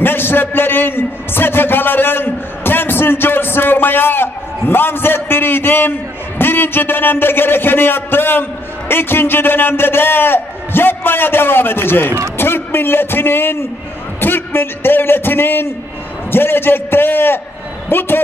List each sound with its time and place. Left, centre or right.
0.0 s a man's voice: left